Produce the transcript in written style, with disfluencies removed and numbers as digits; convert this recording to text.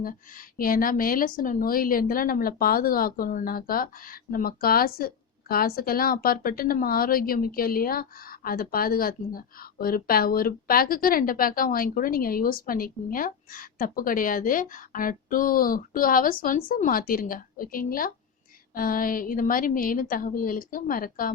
ஏன்னா மேலே சொன்ன நோயிலிருந்தெல்லாம் நம்மளை பாதுகாக்கணுன்னாக்கா நம்ம காசுக்கெல்லாம் அப்பாற்பட்டு நம்ம ஆரோக்கியம் முக்கியம் இல்லையா? அதை பாதுகாத்துங்க. ஒரு பேக்குக்கு 2 பேக்காக வாங்கி கூட நீங்கள் யூஸ் பண்ணிக்கோங்க, தப்பு கிடையாது. ஆனால் 2 ஹவர்ஸ் ஒன்ஸ் மாற்றிருங்க, ஓகேங்களா? இது மாதிரி மேலும் தகவல்களுக்கு மறக்காம.